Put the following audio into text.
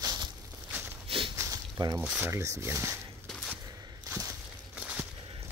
Para mostrarles bien.